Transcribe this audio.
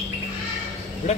ഇവിടെ.